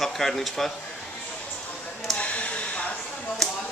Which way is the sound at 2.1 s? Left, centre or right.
Left.